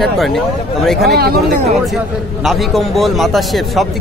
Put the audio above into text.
করেনি। আমরা এখানে একটি গরু দেখতে পাচ্ছি, নাভি কম্বল, মাথার শেপ সব দিক।